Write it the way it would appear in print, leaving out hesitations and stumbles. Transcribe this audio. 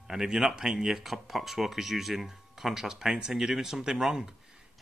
And if you're not painting your Poxwalkers using contrast paints, then you're doing something wrong.